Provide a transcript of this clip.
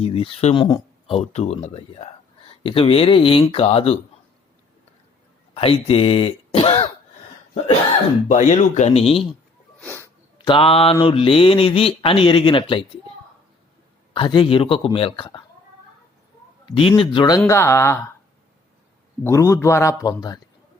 విశ్వము అవుతూ ఉన్నదయ్యా, ఇక వేరే ఏం కాదు. అయితే బయలు కని తాను లేనిది అని ఎరిగినట్లయితే అదే ఎరుకకు మేల్క. దీన్ని దృఢంగా గురువు ద్వారా పొందాలి.